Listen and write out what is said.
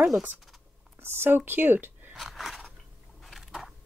Looks so cute.